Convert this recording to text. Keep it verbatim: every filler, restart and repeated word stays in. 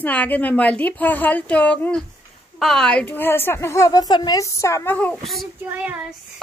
Snakket med, må jeg lige prøve at holde dukken? Ej, du havde sådan håbet for den med i sommerhus. Og det gjorde jeg også.